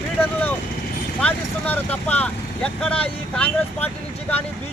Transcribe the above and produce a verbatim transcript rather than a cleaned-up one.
లీడర్లు పాటిస్తున్నారు తప్ప ఎక్కడ ఈ కాంగ్రెస్ పార్టీ నుంచి కానీ.